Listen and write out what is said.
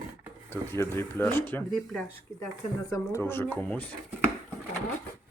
Тут є дві пляшки. І дві пляшки. Да, це на То вже замовлення. комусь. Так.